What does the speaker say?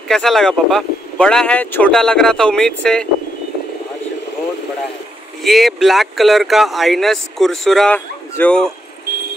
कैसा लगा पापा? बड़ा है, छोटा लग रहा था उम्मीद से? बहुत बड़ा है। ये ब्लैक कलर का आइनस कुरसुरा जो।